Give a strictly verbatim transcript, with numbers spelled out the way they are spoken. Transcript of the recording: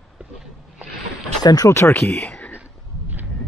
Central Turkey.